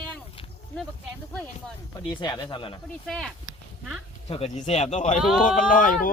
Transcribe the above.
งเนื้อบักแตงทุกเคยเห็นบ่นี่ พอดีแสบได้ซ้ำนั่นนะ พอดีแซ่บฮะ เธอก็จีแสบต้องหอยพูดมันน้อยพู